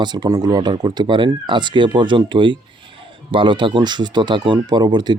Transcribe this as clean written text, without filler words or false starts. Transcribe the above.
মাছের পোনাগুলো অর্ডার করতে পারেন। আজকে এ পর্যন্তই। ভালো থাকুন, সুস্থ থাকুন। পরবর্তী।